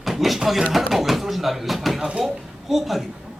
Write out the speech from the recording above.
의식 확인을 하는 거고요. 쓰러진 다음에 의식 확인하고 호흡 확인.